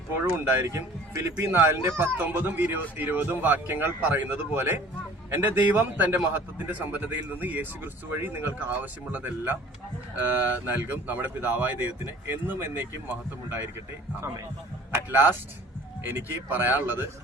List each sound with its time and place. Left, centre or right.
0.4 s speech: right
2.1 s speech: right
14.9 s speech: right